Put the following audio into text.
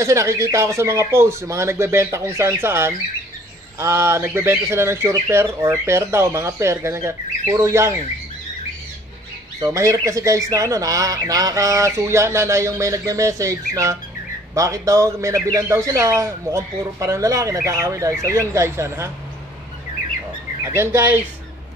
Kasi nakikita ko sa mga posts, yung mga nagbebenta kung saan saan, nagbebenta sila ng sure pair or pair daw, mga pair, ganyan, ganyan. Puro young. So mahirap kasi guys na ano, nakakasuya na yung may nagme-message na bakit daw may nabilan daw sila, mukhang puro parang lalaki nag-aaway dahil. So yun guys yan ha. Oh. Again guys,